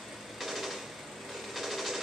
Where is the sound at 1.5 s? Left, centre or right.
Centre.